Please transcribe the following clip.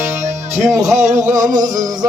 Tüm kavgamızı.